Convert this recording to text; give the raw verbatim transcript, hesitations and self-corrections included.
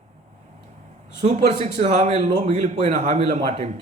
Super six హామీల్లో మిగిలిపోయిన హామీల మాట ఏమిటి?